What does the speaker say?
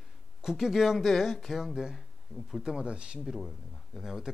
국기계양대, 계양대. 이거 볼 때마다 신비로워요. 내가. 여태.